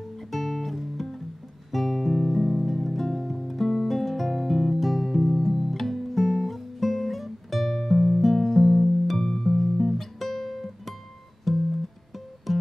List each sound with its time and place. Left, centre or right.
0.3 s guitar: centre
1.7 s music: centre
9.2 s music: centre
9.8 s guitar: centre
12.5 s music: centre